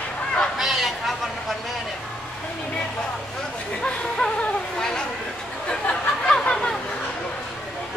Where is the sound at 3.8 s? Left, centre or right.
Left.